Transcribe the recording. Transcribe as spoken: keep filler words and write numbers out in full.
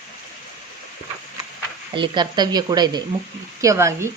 ಅಲ್ಲಿ ಕರ್ತವ್ಯ ಕೂಡ ಇದೆ. ಮುಖ್ಯವಾಗಿ.